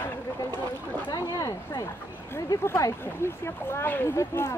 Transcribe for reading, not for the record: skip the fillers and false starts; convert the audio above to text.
Саня, Сань, ну иди купайся. Все плавают. Иди.